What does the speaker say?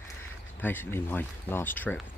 Basically my last trip.